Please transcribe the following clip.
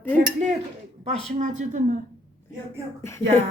Tekli başın acıdı mı? Yok yok. Ya.